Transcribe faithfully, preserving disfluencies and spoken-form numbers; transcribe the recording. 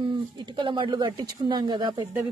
ఇటుకల మడులు కట్టించుకున్నాం కదా పెద్దవి.